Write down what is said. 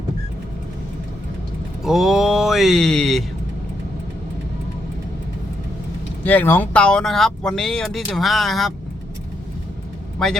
โอ้ย แยกหนองเตานะครับ วันนี้วันที่15ครับ ไม่จะ